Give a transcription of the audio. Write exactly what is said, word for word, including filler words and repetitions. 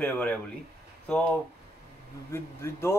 Favorably. So with, with those.